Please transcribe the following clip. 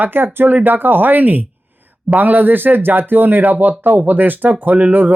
তাকে অ্যাকচুয়ালি ডাকা হয়নি। বাংলাদেশের জাতীয় নিরাপত্তা উপদেষ্টা খলিলুর।